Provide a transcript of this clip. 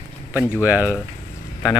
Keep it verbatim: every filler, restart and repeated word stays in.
Penjual.